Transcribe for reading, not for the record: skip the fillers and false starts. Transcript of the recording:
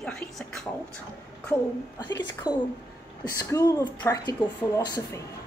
I think it's a cult called, I think it's called the School of Practical Philosophy.